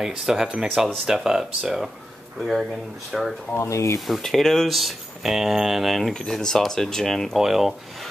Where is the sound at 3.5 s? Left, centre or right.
Left.